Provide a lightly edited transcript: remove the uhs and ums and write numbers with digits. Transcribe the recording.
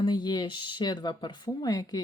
Мене є ще два парфуми, які